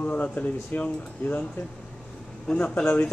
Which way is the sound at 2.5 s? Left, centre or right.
Left.